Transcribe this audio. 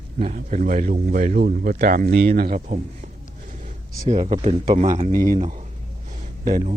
นะเป็นวัยรุ่นก็ตามนี้นะครับผม เสื้อก็เป็นประมาณนี้เนาะ ไดโน